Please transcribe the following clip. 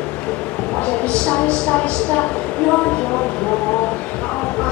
Moi, j'ai ista, ista, ista, yo, yo, yo.